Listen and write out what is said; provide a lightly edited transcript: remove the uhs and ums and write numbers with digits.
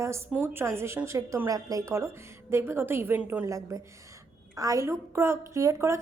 Smooth transition shade তোমরা apply করো, দেখবে কত ইভেন টোন লাগবে। I look create করা।